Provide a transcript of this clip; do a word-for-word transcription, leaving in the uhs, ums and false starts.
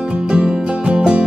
(no speech)